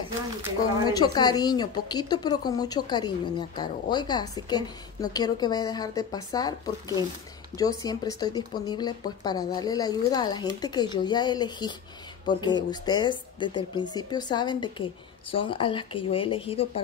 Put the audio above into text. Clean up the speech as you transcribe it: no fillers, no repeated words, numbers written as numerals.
Con mucho cariño, poquito, pero con mucho cariño, Ña Caro. Oiga, así que no quiero que vaya a dejar de pasar porque yo siempre estoy disponible pues para darle la ayuda a la gente que yo ya elegí. Porque ustedes desde el principio saben de que son a las que yo he elegido para